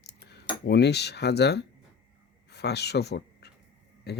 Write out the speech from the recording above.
19,500 foot.